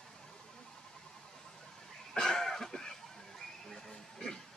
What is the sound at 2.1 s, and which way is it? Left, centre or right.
Cough, centre.